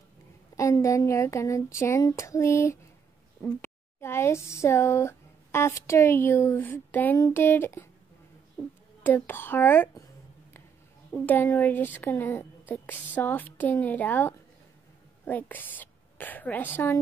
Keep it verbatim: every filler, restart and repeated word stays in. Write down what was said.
And then you're gonna gently, guys, so after you've bended the part, then we're just gonna like soften it out, like press on.